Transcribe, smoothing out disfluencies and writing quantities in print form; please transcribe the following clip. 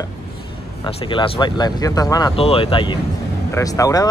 Así que las llantas van a todo detalle. Restauradas.